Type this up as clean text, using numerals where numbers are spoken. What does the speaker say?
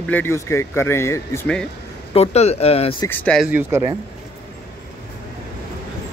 Blade use कर रहे हैं ये, इसमें total 6 tyres use कर रहे हैं।